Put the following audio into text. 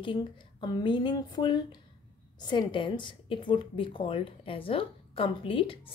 A meaningful sentence, it would be called as a complete.